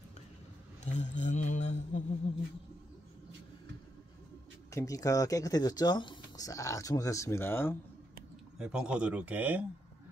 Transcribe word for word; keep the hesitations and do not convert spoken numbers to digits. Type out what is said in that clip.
캠핑카가 깨끗해졌죠? 싹 청소했습니다. 네, 벙커도 이렇게.